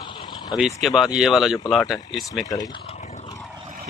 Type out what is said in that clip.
अभी इसके बाद ये वाला जो प्लाट है इसमें करेगी।